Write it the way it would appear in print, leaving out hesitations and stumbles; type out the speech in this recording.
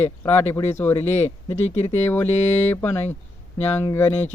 राटे पुढे चोरिले दिटी किर्ते बोले पण ज्ञांगनेची.